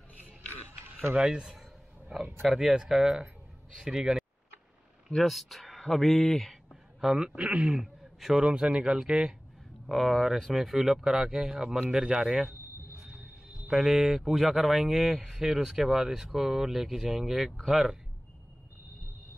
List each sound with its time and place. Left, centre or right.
1.1 s a sound: centre
2.4 s speech: centre
5.1 s speech: centre
7.2 s speech: centre
7.8 s a sound: centre
8.5 s speech: centre
9.8 s speech: centre
13.7 s speech: centre